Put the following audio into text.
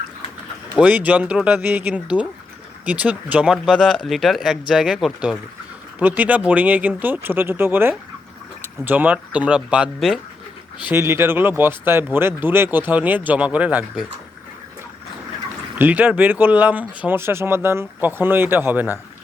ওই যন্ত্রটা দিয়ে কিন্তু কিছু জমাট বাঁধা লিটার এক জায়গায় করতে হবে। প্রতিটা বোরিংয়ে কিন্তু ছোট ছোট করে জমাট তোমরা বাঁধবে, সেই লিটারগুলো বস্তায় ভরে দূরে কোথাও নিয়ে জমা করে রাখবে। লিটার বের করলাম, সমস্যা সমাধান কখনোই এটা হবে না।